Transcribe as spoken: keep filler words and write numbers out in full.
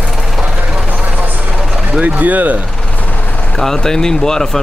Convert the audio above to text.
Doideira. O carro tá indo embora, família.